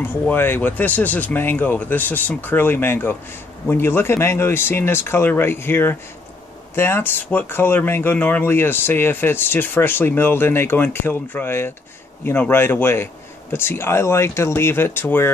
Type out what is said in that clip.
Hawaii. What this is is mango. This is some curly mango. When you look at mango, you've seen this color right here. That's what color mango normally is. Say if it's just freshly milled and they go and kiln dry it, you know, right away. But see, I like to leave it to where